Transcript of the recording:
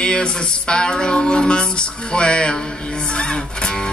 As a sparrow amongst quail.